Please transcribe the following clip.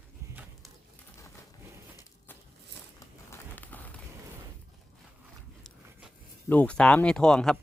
ลูกสามในท้องครับ